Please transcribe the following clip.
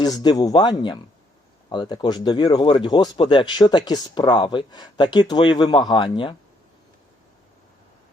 Здивуванням, але також довірою говорить: Господи, якщо такі справи, такі твої вимагання,